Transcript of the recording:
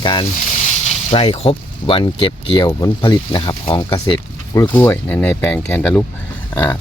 การ ใกล้ครบวันเก็บเกี่ยวผลผลิตนะครับของเกษตรกล้วยๆในแปลงแคนตาลูป